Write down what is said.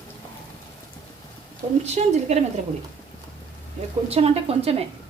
కొంచెం జీలకర్ర మెంతుల పొడి, కొంచెం అంటే కొంచెమే.